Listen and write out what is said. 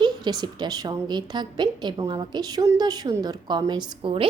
রেসিপিটার সঙ্গেই থাকবেন এবং আমাকে সুন্দর সুন্দর কমেন্টস করে।